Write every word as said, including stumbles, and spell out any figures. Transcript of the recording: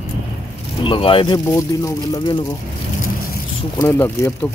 लगाए थे बहुत दिन हो गए लगे इनको, सूखने लग गए अब तो।